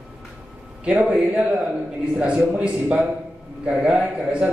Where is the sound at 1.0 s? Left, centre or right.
Centre.